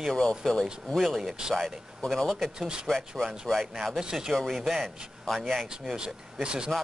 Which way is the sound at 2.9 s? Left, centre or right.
Centre.